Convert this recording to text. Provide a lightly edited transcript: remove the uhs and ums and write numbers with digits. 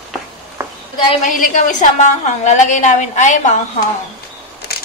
Dahil mahilig kami sa maanghang, lalagay namin ay maanghang.